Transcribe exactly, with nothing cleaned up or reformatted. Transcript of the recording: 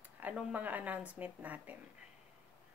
Anong mga announcement natin?